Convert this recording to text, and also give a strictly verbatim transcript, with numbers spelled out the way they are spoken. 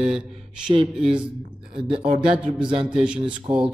Shape is, or that representation is called.